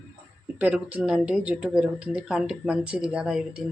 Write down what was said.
పెరుగుతుందండి, జుట్టు పెరుగుతుంది, కంటికి మంచిది కదా ఇవి.